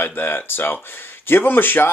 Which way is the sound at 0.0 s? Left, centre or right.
Left.